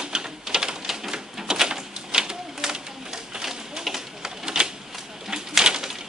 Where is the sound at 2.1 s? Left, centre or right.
Right.